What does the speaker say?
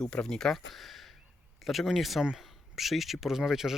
U prawnika. Dlaczego nie chcą przyjść i porozmawiać o